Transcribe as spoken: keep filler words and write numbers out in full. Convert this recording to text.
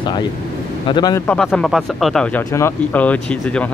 傻眼。啊，这边是八八三八八四二代有效，全号一二二七四地方。